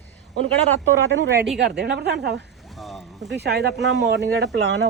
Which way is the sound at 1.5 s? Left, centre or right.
Centre.